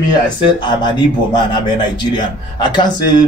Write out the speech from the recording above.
Me, I said I'm an Igbo man, I'm a Nigerian. I can't say.